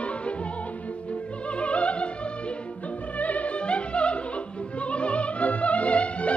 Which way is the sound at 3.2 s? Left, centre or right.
Left.